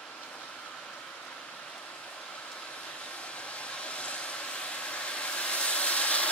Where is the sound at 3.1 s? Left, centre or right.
Left.